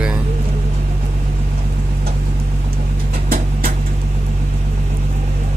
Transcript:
रहे हैं।